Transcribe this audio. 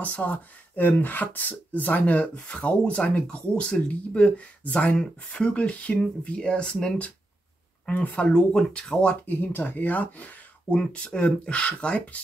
Wasser, hat seine Frau, seine große Liebe, sein Vögelchen, wie er es nennt, verloren, trauert ihr hinterher und schreibt.